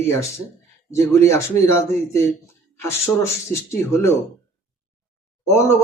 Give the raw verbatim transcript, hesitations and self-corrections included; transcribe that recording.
আসছে, যেগুলি আসলে রাজনীতিতে হাস্যরস সৃষ্টি হলেও অল।